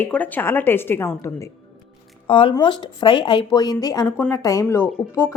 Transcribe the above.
కూడా చాలా టేస్టీగా ఉంటుంది. ఆల్మోస్ట్ ఫ్రై అయిపోయింది అనుకున్న టైంలో ఉప్పు